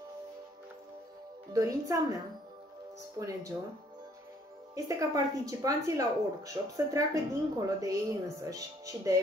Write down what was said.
Dorința mea, spune Joe, este ca participanții la workshop să treacă dincolo de ei însăși și de